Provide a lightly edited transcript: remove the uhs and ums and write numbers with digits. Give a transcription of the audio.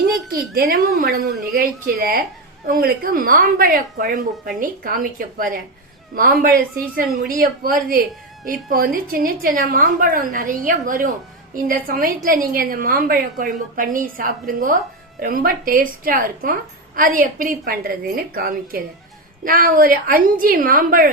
இன்னைக்கு தினமும் மனமும் நிகழ்ச்சியில உங்களுக்கு மாம்பழ குழம்பு பண்ணி காமிக்க போறேன். மாம்பழ சீசன் முடிய போறது. இப்போ வந்து சின்ன சின்ன மாம்பழம் நிறைய வரும். இந்த சமயத்துல நீங்க இந்த மாம்பழ குழம்பு பண்ணி சாப்பிடுங்க, ரொம்ப டேஸ்டா இருக்கும். அது எப்படி பண்றதுன்னு காமிக்கிறேன். நான் ஒரு 5 மாம்பழம்.